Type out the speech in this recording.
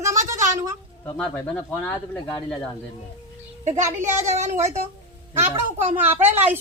તમારે તો જવાનું હો? તો મારા ભાઈબંધનો ફોન આવ્યો તો, એટલે ગાડી લઈ જવાનું છે એટલે. તે ગાડી લેવા જવાનું હોય તો આપણે હું કોમ, આપણે લાવીશું.